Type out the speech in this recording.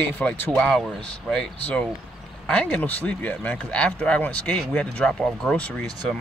For like 2 hours, right? So I ain't get no sleep yet, man, because after I went skating, we had to drop off groceries to